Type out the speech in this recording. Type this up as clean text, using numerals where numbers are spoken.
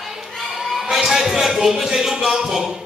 ไม่ใช่เพื่อนผมไม่ใช่ลูกน้องผม